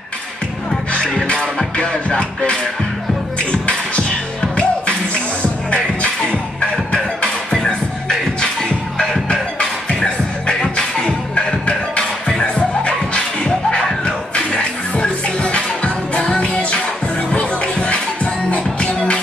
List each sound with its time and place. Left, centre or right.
2.0 s music: left
3.3 s beatboxing: left
4.6 s music: left
7.5 s music: centre; by 12.0 s left
12.0 s music: centre
12.4 s music: left